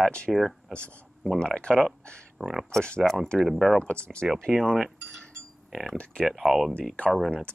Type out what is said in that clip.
Hatch here. That's one that I cut up. We're going to push that one through the barrel, put some CLP on it, and get all of the carbon that's